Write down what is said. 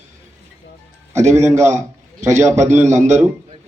అదేవిధంగా ప్రజాప్రతినిధులందరూ.